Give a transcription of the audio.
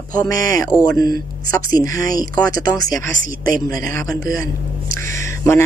พ่อแม่โอนทรัพย์สินให้ก็จะต้องเสียภาษีเต็มเลยนะคะเพื่อนๆวัน